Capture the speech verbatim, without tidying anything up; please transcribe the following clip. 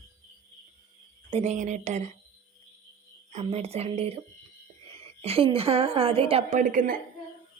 ഇതിനെങ്ങനെ കിട്ടാനാ? അമ്മ എടുത്ത് തരേണ്ടി വരും. ഞാൻ ആദ്യമായിട്ട് അപ്പം എടുക്കുന്നത്.